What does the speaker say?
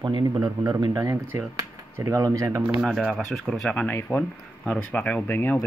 iPhone ini benar-benar mintanya yang kecil. Jadi kalau misalnya teman-teman ada kasus kerusakan iPhone, harus pakai obengnya.